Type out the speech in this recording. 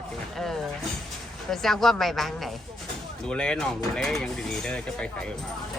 เออเพิ่นสร้างความไว้วางไหน ดูแลน้องดูแลอย่างดีๆเด้อจะไปใส่มา เ